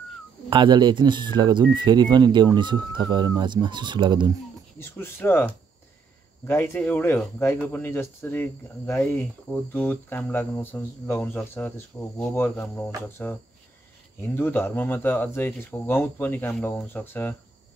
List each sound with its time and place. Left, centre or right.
0.5 s speech: centre
4.7 s speech: centre